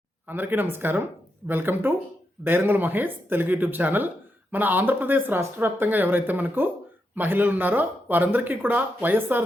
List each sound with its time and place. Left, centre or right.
0.3 s speech: right